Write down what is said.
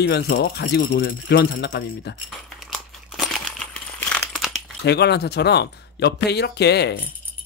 면서 가지고 노는 그런 장난감입니다. 대관람차처럼 옆에 이렇게.